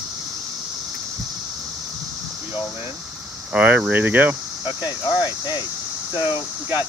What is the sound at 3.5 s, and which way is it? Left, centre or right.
Speech, right.